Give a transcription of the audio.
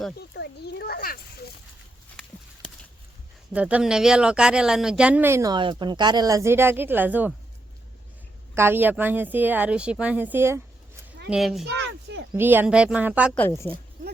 તો તમને વેલો કારેલાનો ધ્યાનમાં ન આવે, પણ કારેલા ઝીડા કેટલા જો. કાવ્યા પાસે છે, આરુષી પાસે છે ને વિયાનભાઈ પાસે પાકલ છે.